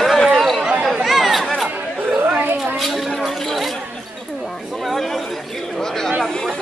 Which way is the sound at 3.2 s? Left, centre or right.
Centre.